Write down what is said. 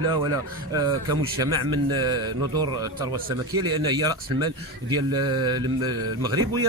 ولا كمجتمع من ندور الثروة السمكيه، لأن هي راس المال ديال المغرب وهي.